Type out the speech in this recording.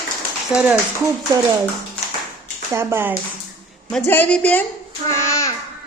સરસ, ખૂબ સરસ, શાબાશ. મજા આવી બેન? હા.